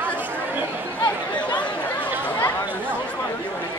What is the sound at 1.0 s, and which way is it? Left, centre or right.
Chatter, left.